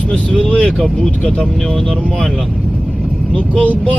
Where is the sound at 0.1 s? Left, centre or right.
Left.